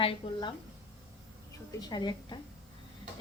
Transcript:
শাড়ি পরলাম, সুতির শাড়ি একটা।